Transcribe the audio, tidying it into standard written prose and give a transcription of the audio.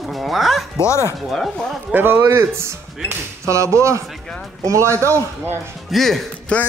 Vamos lá? Bora? Bora, bora, bora. E aí, favoritos? Só na boa? Sossegado. Vamos lá então? Bora. Gui, tô